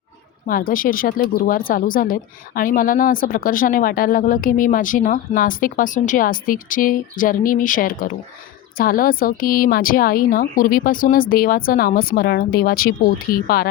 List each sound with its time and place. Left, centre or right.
0.4 s speech: left